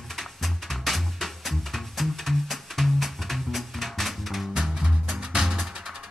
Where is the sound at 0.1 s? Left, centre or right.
Centre.